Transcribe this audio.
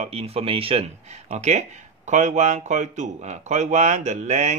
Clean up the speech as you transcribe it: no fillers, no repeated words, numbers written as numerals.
Information. Okay, coil 1, coil 2. Coil 1, the length.